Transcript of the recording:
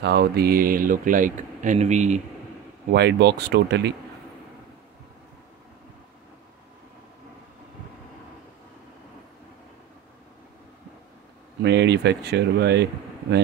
How they look like Envy white box totally. Manufactured by